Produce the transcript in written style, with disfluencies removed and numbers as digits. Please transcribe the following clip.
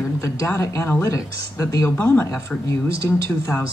The data analytics that the Obama effort used in 2000.